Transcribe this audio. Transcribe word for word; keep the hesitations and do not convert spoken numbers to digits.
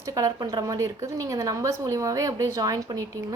Colour பண்ணுற மாதிரி இருக்குது. நீங்கள் அந்த நம்பர்ஸ் மூலியமாகவே அப்படியே ஜாயின் பண்ணிட்டீங்கன்னா.